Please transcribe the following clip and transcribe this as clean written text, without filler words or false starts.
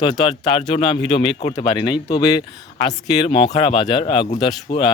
তো তার জন্য আমি ভিডিও মেক করতে পারি নাই। তবে আজকের মৌখাড়া বাজার, গুরুদাসপুর।